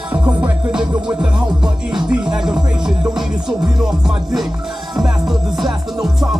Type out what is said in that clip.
Correct a nigga with the help of ED. Aggravation, don't need it, so get off my dick. Master disaster, no time.